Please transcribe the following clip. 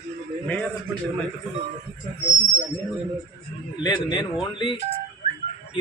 Mayor లేదు, నేను only.